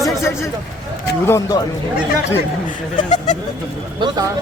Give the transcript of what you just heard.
ಇದೊಂದು.